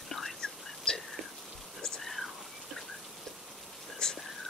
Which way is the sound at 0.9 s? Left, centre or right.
Centre.